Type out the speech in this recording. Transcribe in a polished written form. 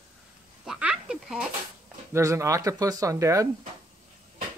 The octopus. There's an octopus on Dad?